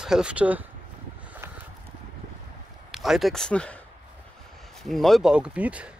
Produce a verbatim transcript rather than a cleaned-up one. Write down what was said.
Hälfte Eidechsen Neubaugebiet.